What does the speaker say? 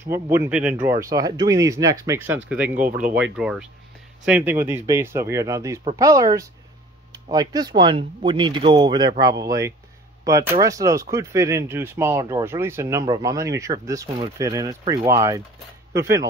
Wouldn't fit in drawers. So doing these next makes sense because they can go over the white drawers. Same thing with these bases over here. Now these propellers, like this one, would need to go over there probably. But the rest of those could fit into smaller drawers, or at least a number of them. I'm not even sure if this one would fit in. It's pretty wide. It would fit in a